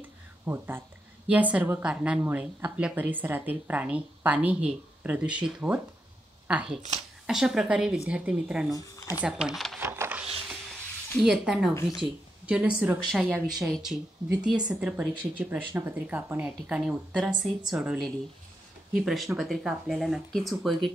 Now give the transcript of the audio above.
होतात. या सर्व कारणांमुळे आपल्या परिसरातील पाणी हे प्रदूषित होत आहे. अशा प्रकारे विद्यार्थी मित्रांनो, आज आपण इयत्ता 9वीची जलसुरक्षा या विषयाची द्वितीय सत्र परीक्षेची प्रश्नपत्रिका आपण या ठिकाणी उत्तरासहित सोडवलेली. ही प्रश्नपत्रिका आपल्याला नक्कीच उपयोगी.